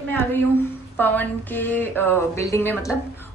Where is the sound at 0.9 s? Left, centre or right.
Centre.